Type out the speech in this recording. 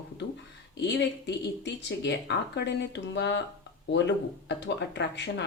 ಈ ವ್ಯಕ್ತಿ ಇತ್ತೀಚೆಗೆ ಆ ಕಡೆನೇ ತುಂಬ ಒಲವು ಅಥವಾ ಅಟ್ರಾಕ್ಷನ್.